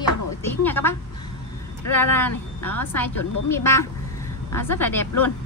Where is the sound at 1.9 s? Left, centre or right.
Centre.